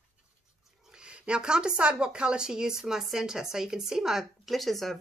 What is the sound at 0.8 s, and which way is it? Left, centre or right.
A woman's voice, centre.